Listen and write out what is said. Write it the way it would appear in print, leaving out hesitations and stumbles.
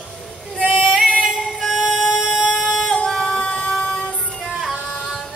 Tenko láskavé.